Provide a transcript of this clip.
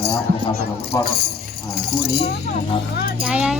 แล้วนะครับสำหรับฟุตบอล คู่นี้นะครับ ยาย